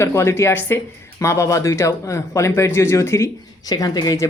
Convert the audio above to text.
Quality আসছে। মা বাবা দুইটা অলিম্পিয়াড 003, সেখান থেকে এই যে।